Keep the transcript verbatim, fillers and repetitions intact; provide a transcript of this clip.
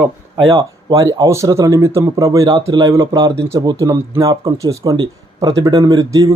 అయా వారి అవసరతల నిమిత్తము ప్రభు ఈ రాత్రి లైవ్లో ప్రార్థించబోతున్నాం. జ్ఞాపకం చేసుకోండి. ప్రతి బిడ్డను మీరు దీవి.